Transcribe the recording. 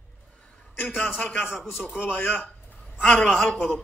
Intaas halkaasaan kusoo koobayaa. Waxaan rabaa hal qodob.